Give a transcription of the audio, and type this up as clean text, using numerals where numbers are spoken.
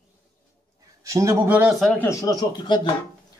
Şimdi bu böreği sararken şuna çok dikkat edin.